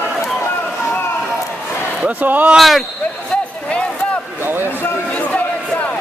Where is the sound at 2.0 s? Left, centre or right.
Right.